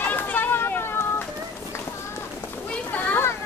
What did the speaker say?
吴亦凡。